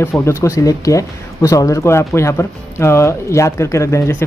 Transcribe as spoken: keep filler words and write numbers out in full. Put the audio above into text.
Photos को select किया है उस ऑर्डर को आपको यहाँ पर याद करके रख देना है। जैसे।